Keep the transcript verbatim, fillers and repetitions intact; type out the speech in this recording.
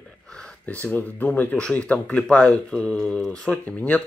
Если вы думаете, что их там клепают сотнями, нет.